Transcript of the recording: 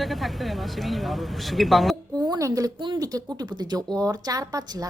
টাকা থাকতে হবে মাসে মিনিমাম। সে কি বাংলা ও কোন অ্যাঙ্গেলে কোন দিকে কোটিপতি যে ওর 4-5 লাখ।